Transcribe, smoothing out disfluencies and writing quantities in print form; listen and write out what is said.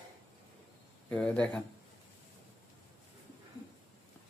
এভাবে দেখান।